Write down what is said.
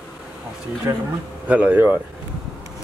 After you, gentlemen. Hello, you're right.